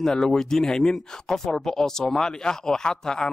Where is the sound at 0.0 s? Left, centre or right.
Centre.